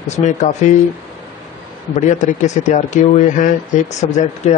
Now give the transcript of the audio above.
इसमें काफ़ी बढ़िया तरीके से तैयार किए हुए हैं। एक सब्जेक्ट के।